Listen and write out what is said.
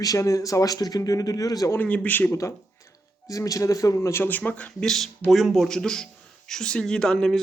Bir şey, hani savaş Türk'ün düğünüdür diyoruz ya, onun gibi bir şey bu da. Bizim için hedefler uğruna çalışmak bir boyun borcudur. Şu silgiyi de annemiz